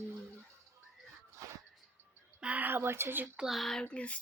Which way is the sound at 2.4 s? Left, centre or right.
Right.